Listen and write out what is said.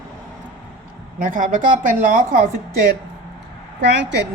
นะครับ แล้วก็เป็นล้อขอบ 17 กว้าง 7